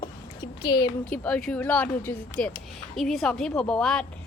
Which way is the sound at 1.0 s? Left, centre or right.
Centre.